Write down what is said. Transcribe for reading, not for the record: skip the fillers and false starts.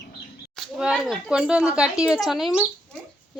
பாருங்க, கொண்டு வந்து கட்டி வச்சோன்னே.